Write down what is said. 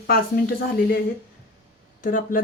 5 मिनटं झालेले आहेत. तर आपला